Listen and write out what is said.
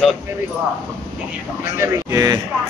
Yeah.